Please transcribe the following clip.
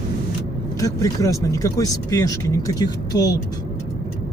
Так прекрасно, никакой спешки, никаких толп.